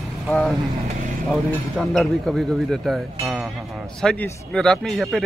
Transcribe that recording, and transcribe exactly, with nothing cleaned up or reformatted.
हाँ, और ये दुकानदार भी कभी कभी देता है। हाँ हाँ हाँ शायद इस रात में यहाँ पे।